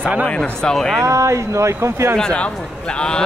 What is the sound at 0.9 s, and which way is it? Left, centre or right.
Speech, right.